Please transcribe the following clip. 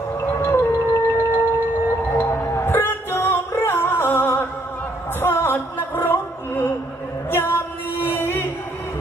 พระจอมราช ชาตินักรบ ยามนี้